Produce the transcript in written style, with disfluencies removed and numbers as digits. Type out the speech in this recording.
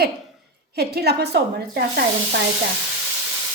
เห็ดที่เราผสมมันจะใส่ลงไปจ้ะ